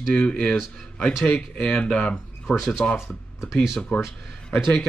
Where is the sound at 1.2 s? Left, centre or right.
Left.